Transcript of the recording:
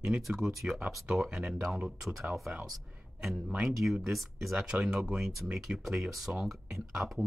You need to go to your app store and then download TotalFiles. And mind you, this is actually not going to make you play your song in Apple